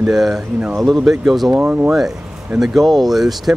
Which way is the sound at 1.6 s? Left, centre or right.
Right.